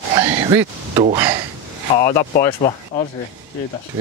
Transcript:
Ei vittu. Ota pois vaan. Osi, kiitos.